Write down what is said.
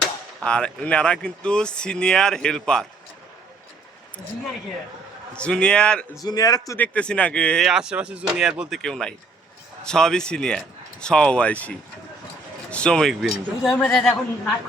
আর এনারা কিন্তু senior helper. Junior junior তো দেখতেছি না, এই আশেপাশে জুনিয়র বলতে কেউ নাই, সবই সিনিয়র, সমবয়সী শ্রমিক বৃন্দ। এখন।